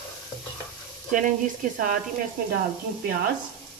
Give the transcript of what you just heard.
चलें जी, इसके साथ ही मैं इसमें डालती हूँ प्याज।